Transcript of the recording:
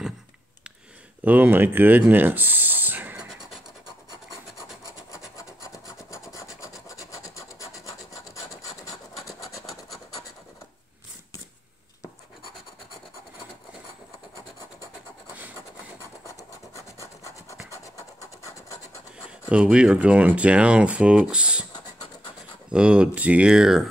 Oh my goodness. Oh, we are going down, folks. Oh dear.